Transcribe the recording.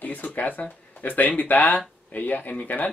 Aquí su casa. Está invitada ella en mi canal.